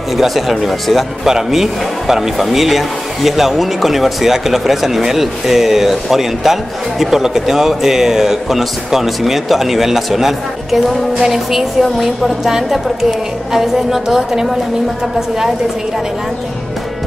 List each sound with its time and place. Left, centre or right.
0.2 s a woman's voice: centre